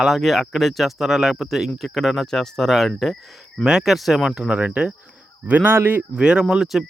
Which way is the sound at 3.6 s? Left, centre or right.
Centre.